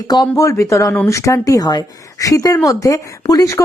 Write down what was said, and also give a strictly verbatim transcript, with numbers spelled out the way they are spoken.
কম্বল বিতরণ অনুষ্ঠানটি হয়। শীতের মধ্যে পুলিশ।